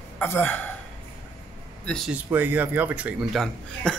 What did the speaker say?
This is where you have your other treatment done.